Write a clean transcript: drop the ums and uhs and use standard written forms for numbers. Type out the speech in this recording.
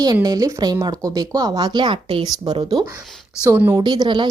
ಎಣ್ಣೆಯಲ್ಲಿ ಫ್ರೈ ಮಾಡ್ಕೋಬೇಕು, ಆವಾಗಲೇ ಆ ಟೇಸ್ಟ್ ಬರೋದು. ಸೊ ನೋಡಿದ್ರಲ್ಲ.